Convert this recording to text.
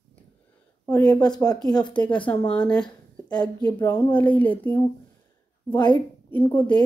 और ये बस बाकी हफ्ते का सामान है। एग ये ब्राउन वाले ही लेती हूँ, वाइट इनको दे।